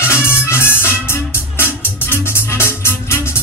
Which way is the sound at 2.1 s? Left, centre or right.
Left.